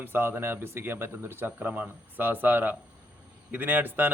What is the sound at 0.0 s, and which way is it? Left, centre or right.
A man's voice, right.